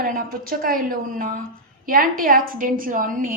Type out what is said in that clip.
వలన పుచ్చకాయల్లో ఉన్న యాంటీ ఆక్సిడెంట్స్లు అన్నీ.